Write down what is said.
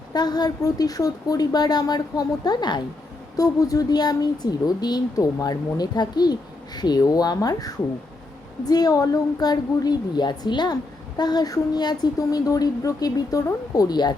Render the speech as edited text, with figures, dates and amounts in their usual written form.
তাহার প্রতিশোধ করিবার আমার ক্ষমতা নাই। তবু যদি আমি চিরদিন তোমার মনে থাকি, সেও আমার সুখ। যে অলঙ্কারগুলি দিয়াছিলাম, তাহা শুনিয়াছি তুমি দরিদ্রকে বিতরণ করিয়াছ।